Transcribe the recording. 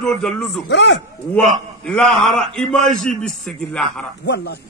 Don dalilu don wa lahara image bi segin lahara. Wallahi.